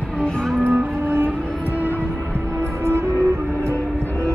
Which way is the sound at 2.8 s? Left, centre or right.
Right.